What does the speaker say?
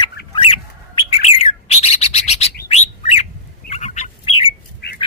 (no speech)